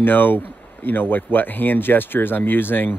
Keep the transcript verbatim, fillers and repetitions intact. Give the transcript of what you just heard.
Know, you know, like what hand gestures I'm using.